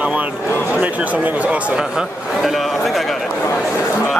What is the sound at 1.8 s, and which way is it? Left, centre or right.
A man's voice, centre.